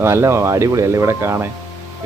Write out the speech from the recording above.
നല്ല അടിപൊളിയല്ലേ ഇവിടെ കാണാൻ.